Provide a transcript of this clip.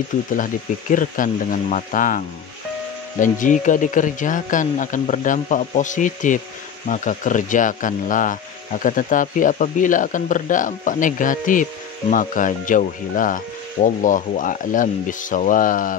Itu telah dipikirkan dengan matang, dan jika dikerjakan akan berdampak positif, maka kerjakanlah. Akan tetapi apabila akan berdampak negatif, maka jauhilah. Wallahu a'lam bissawab.